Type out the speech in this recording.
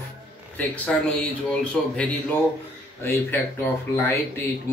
Fraction is also very low. Effect of light, it.